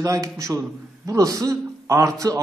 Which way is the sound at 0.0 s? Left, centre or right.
Right.